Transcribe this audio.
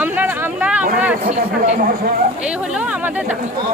আমরা আছি সাথে। এই হলো আমাদের দাবি।